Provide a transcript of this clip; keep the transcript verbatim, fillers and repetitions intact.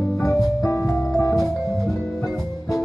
(no speech)